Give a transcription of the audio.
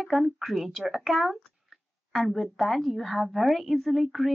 Click on create your account, and with that you have very easily created.